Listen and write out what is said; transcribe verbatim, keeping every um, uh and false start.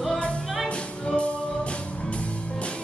Lord, my soul.